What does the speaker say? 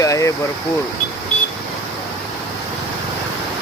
आहे भरपूर.